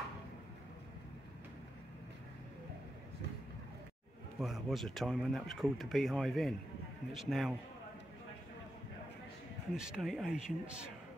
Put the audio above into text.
Well, there was a time when that was called the Beehive Inn, and it's now an estate agent's.